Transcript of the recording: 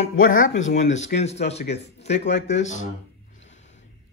What happens when the skin starts to get thick like this?